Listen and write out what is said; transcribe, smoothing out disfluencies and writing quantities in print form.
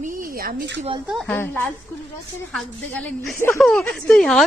আমি কি বলতো, এই লাল স্কুটিটা হচ্ছে আমি হাঁকতে গেলে নিয়ে তুই।